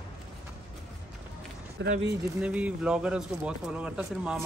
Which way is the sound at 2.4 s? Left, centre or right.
Centre.